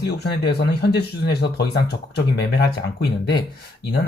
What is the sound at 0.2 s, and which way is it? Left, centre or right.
Speech, left.